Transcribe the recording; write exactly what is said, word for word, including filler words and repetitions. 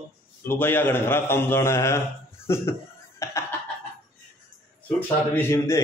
लुगाइया घणखरा काम जाना है। सूट साट भी सिम दे।